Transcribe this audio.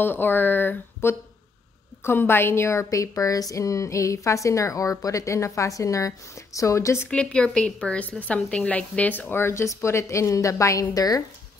Or combine your papers in a fastener or put it in a fastener. So just clip your papers something like this, or just put it in the binder.